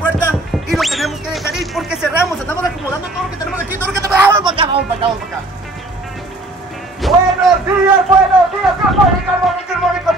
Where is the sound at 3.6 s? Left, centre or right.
Centre.